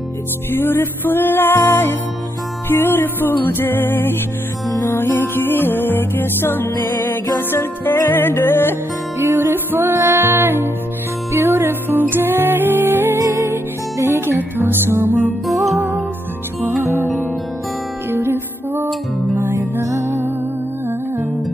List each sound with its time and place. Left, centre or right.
0.6 s music: left
9.2 s music: right
13.2 s music: right
15.0 s music: right
15.4 s music: centre
18.1 s music: right
19.8 s music: right